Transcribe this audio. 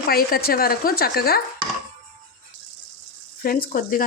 పైకి వచ్చే వరకు చక్కగా ఫ్రెండ్స్ కొద్దిగా.